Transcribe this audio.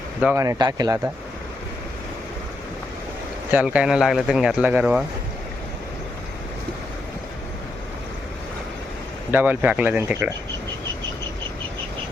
दोघांनी टाकेल आता. त्याला काय नाही लागलं, त्यांनी घातला गरवा, डबल फेकला त्यांनी तिकडं.